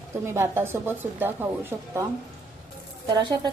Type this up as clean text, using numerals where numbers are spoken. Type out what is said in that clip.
तुम्ही भातासोबत सुद्धा खाऊ शकता. तर अशा.